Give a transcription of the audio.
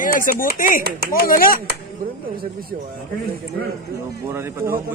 Sa buti. Mao na na. Lubura ni Padong.